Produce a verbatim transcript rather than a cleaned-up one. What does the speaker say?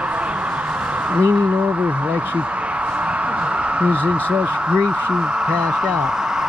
Leaning over like she was in such grief she passed out.